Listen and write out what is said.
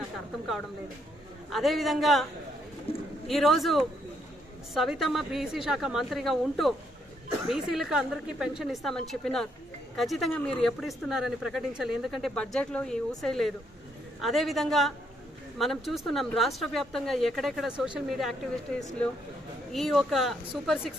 నాకు అర్థం కావడం లేదు. అదేవిధంగా ఈరోజు సవితమ్మ బీసీ శాఖ మంత్రిగా ఉంటూ బీసీలకు అందరికీ పెన్షన్ ఇస్తామని చెప్పినారు. ఖచ్చితంగా మీరు ఎప్పుడు ఇస్తున్నారని ప్రకటించాలి, ఎందుకంటే బడ్జెట్లో ఈ ఊసే లేదు. అదేవిధంగా మనం చూస్తున్నాం రాష్ట్ర వ్యాప్తంగా ఎక్కడెక్కడ సోషల్ మీడియా యాక్టివిటీస్లో ఈ ఒక సూపర్ 6.